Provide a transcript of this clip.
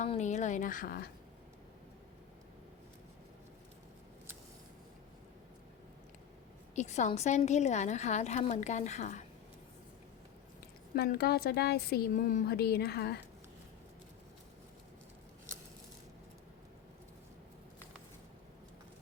องนี้เลยนะคะ อีก2เส้นที่เหลือนะคะทำเหมือนกันค่ะ มันก็จะได้4มุมพอดีนะคะ